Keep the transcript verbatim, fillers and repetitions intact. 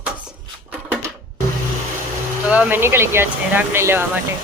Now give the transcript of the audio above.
તો અમે નીકળી ગયા છે રાખડી લેવા માટે.